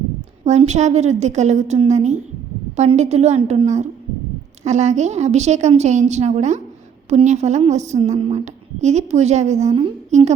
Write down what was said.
వంశాభివృద్ధి కలుగుతుందని పండితులు అంటున్నారు. అలాగే అభిషేకం చేయించినా కూడా పుణ్యఫలం వస్తుందన్నమాట. ఇది పూజా విధానం. ఇంకా.